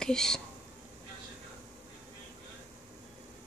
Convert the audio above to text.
Focus.